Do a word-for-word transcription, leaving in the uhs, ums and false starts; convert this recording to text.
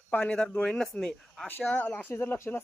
पाणीदार डोळे नसणे, अशा असे जर लक्षणं.